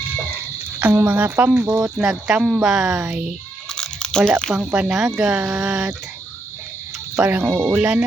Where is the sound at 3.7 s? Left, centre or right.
Centre.